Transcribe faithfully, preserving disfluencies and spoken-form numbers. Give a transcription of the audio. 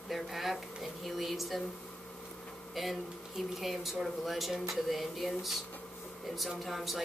Their pack, and he leads them. And he became sort of a legend to the Indians. And sometimes, like,